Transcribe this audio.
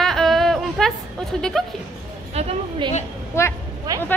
On passe au truc de coque? Comme vous voulez. Ouais. On passe.